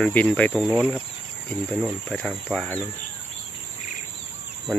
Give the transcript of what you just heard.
มันบินไปตรงโน้นครับ บินไปโน่นไปทางป่าโน้น มัน